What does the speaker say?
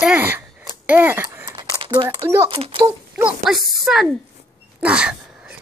No, I said.